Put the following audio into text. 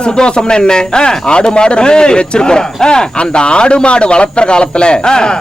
சுதோஷம்னா என்ன? ஆடு மாடு நம்ம வச்சிருக்கிறோம். அந்த ஆடு மாடு வளர்த்துற காலத்துல.